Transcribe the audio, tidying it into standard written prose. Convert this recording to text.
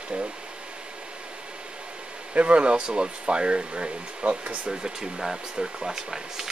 Out. Everyone also loves Fire and Rain. Well, because they're the two maps they're classified as.